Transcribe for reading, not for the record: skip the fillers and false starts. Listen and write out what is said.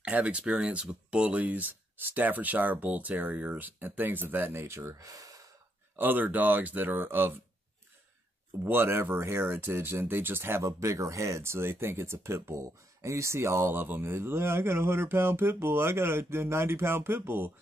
Have experience with bullies, Staffordshire Bull Terriers, and things of that nature. Other dogs that are of whatever heritage, and they just have a bigger head, so they think it's a pit bull. And you see all of them. I got a 100-pound pit bull. I got a 90-pound pit bull.